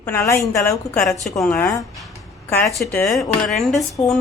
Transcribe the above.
இப்போ நல்லா இந்த அளவுக்கு கரைச்சிக்கோங்க. கரைச்சிட்டு ஒரு 2 ஸ்பூன்.